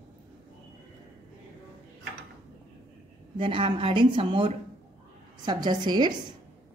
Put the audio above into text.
Then I am adding some more sabja seeds.